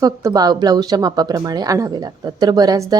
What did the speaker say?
फक्त ब्लाऊजच्या मापाप्रमाणे आणावे लागतात. तर बऱ्याचदा.